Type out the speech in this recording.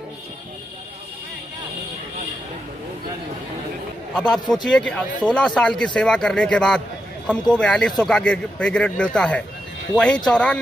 अब आप सोचिए कि 16 साल की सेवा करने के बाद हमको 4200 का पे ग्रेड मिलता है। वहीं 94।